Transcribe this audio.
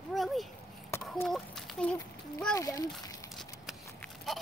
Really cool when you throw them.